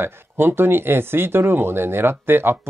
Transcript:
本当に、スイートルームをね、狙ってアップ